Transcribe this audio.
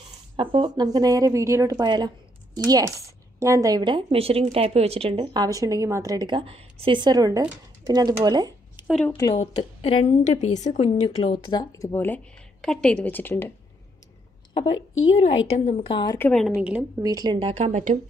അപ്പോൾ നമുക്ക് നേരെ വീഡിയോയിലോട്ട് പോയാലോ? യെസ്, ഞാൻ ദാ ഇവിടെ മെഷറിംഗ് ടൈപ്പ് വെച്ചിട്ടുണ്ട്. ആവശ്യമുണ്ടെങ്കിൽ മാത്രം എടുക്കുക. സിസറുണ്ട്, പിന്നെ അതുപോലെ ഒരു ക്ലോത്ത്, 2 പീസ് കുഞ്ഞു ക്ലോത്ത് ദാ ഇതുപോലെ കട്ട് ചെയ്ത് വെച്ചിട്ടുണ്ട്. അപ്പോൾ ഈ ഒരു ഐറ്റം നമുക്ക് ആർക്ക് വേണമെങ്കിലും വീട്ടിലുണ്ടാക്കാൻ പറ്റും.